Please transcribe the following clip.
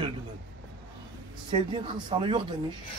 Çözdüm ben. Sevdiğin kız sana yok demiş.